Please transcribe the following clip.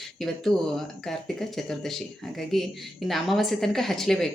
ಇವತ್ತು ಕಾರ್ತಿಕ ಚತುರ್ದಶಿ, ಹಾಗಾಗಿ ಇನ್ನು ಅಮಾವಾಸ್ಯೆ ತನಕ ಹಚ್ಚಲೇಬೇಕು.